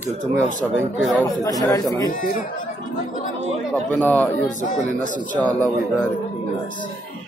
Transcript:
370 كيلو أو 380 كيلو. ربنا يرزق كل الناس إن شاء الله ويبارك كل الناس.